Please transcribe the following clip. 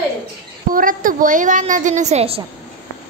പുറത്തു പോയി വന്നതിനു ശേഷം.